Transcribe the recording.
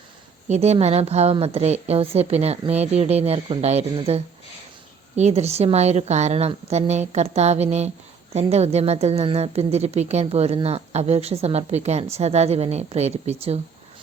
ഇതേ മനോഭാവമത്രേ യൗസേപ്പിന് മേരിയുടെ നേർക്കുണ്ടായിരുന്നത്. ഈ ദൃശ്യമായൊരു കാരണം തന്നെ കർത്താവിനെ തന്റെ ഉദ്യമത്തിൽ നിന്ന് പിന്തിരിപ്പിക്കാൻ പോരുന്ന അപേക്ഷ സമർപ്പിക്കാൻ ശതാധിപനെ പ്രേരിപ്പിച്ചു.